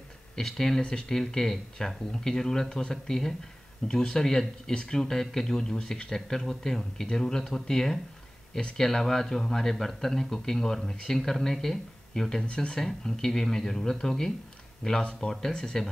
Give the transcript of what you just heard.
Stainless steel के चाकुओं की ज़रूरत हो सकती है। जूसर या स्क्रू टाइप के जो जूस एक्सट्रैक्टर होते हैं उनकी ज़रूरत होती है। इसके अलावा जो हमारे बर्तन हैं कुकिंग और मिक्सिंग करने के यूटेंसिल्स हैं उनकी भी हमें ज़रूरत होगी। ग्लास बॉटल्स इसे।